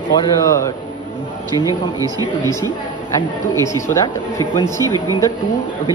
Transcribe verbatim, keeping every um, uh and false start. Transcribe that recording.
For uh, changing from A C to D C and to A C, so that frequency between the two will.